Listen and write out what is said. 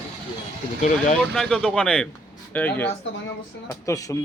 একটু ভিতরে যাই। নাই তো দোকানের, এই যে এত সুন্দর।